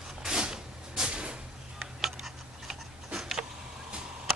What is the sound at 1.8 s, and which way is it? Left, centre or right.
Tick-tock, centre.